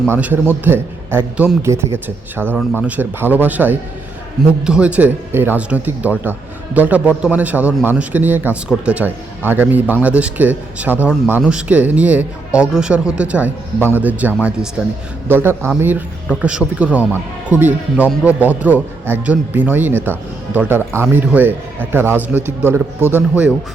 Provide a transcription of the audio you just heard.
মানুষের মধ্যে একদম গেঁথে গেছে। সাধারণ মানুষের ভালোবাসায় মুগ্ধ হয়েছে এই রাজনৈতিক দলটা। দলটা বর্তমানে সাধারণ মানুষকে নিয়ে কাজ করতে চায়। আগামী বাংলাদেশকে সাধারণ মানুষকে নিয়ে অগ্রসর হতে চায় বাংলাদেশ জামায়াত ইসলামী। দলটার আমির ডক্টর শফিকুর রহমান খুবই নম্র ভদ্র একজন বিনয়ী নেতা। দলটার আমির হয়ে একটা রাজনৈতিক দলের প্রধান হয়েও।